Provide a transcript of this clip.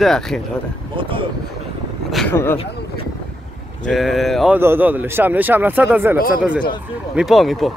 זה אחי, לא יודע. עוד, עוד, עוד, לשם, לשם, לצד הזה, לצד הזה. מפה, מפה.